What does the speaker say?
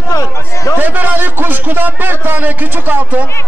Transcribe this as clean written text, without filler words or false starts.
Demir Ali Kuşku'dan bir tane küçük altın.